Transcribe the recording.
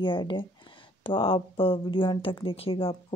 Add है। तो आप वीडियो एंड तक देखिएगा, आपको।